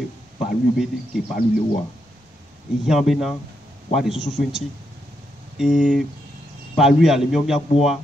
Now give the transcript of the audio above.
Palu be ke palu le wɔa, ehiã bena woaɖe susu so eŋuti. Eye palu ya le míawo mía gbɔa.